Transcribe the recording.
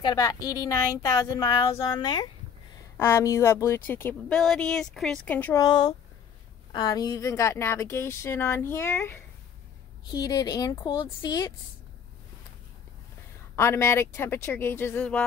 Got about 89,000 miles on there. You have Bluetooth capabilities, cruise control. You even got navigation on here. Heated and cooled seats. Automatic temperature gauges as well.